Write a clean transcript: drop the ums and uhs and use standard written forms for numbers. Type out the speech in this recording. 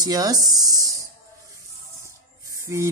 Celsius.